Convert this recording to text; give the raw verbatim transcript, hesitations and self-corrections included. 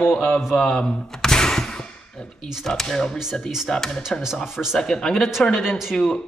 Of um, E-stop there. I'll reset the E-stop. I'm gonna turn this off for a second. I'm gonna turn it into